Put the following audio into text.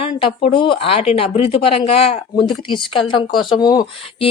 అలాంటప్పుడు వాటిని అభివృద్ధి పరంగా ముందుకు తీసుకెళ్ళడం కోసము.